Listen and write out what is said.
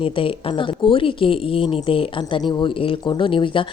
ಇದೆ ಅನ್ನೋದು, ಕೋರಿಕೆ ಏನಿದೆ ಅಂತ ನೀವು ಹೇಳ್ಕೊಂಡು ನೀವೀಗ.